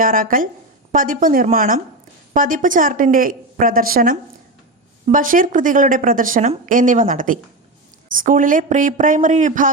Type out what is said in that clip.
തയ്യാറാക്കൽ, പതിപ്പ് നിർമ്മാണം, പതിപ്പ് ചാർട്ടിന്റെ പ്രദർശനം, ബഷീർ കൃതികളുടെ പ്രദർശനം എന്നിവ നടത്തി. സ്കൂളിലെ പ്രീ പ്രൈമറി വിഭാഗം.